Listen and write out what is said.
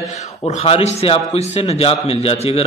और खारिश से आपको इससे निजात मिल जाती है। अगर